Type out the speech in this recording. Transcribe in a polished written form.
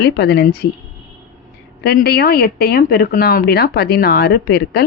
15. ரெண்டையும் எட்டையும் பெருக்கணும் அப்படின்னா 16 பெருக்கல்.